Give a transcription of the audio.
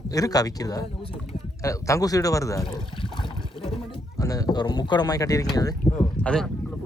இருக்கா விற்கிறதா? தங்கூசியோட வருதா அது? அந்த ஒரு முக்கோடமாய் கட்டியிருக்கீங்க அது. அது.